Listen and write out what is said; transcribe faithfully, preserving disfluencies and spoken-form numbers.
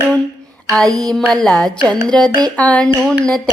आई मला चंद्र दे आणून.